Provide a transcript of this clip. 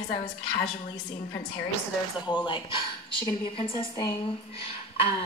I was casually seeing Prince Harry, so there was the whole, like, is she gonna be a princess thing.